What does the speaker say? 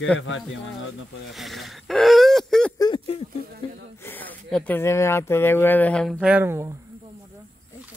¿Qué, Fátima? No, no podía parar. Este semejante de huevos enfermo.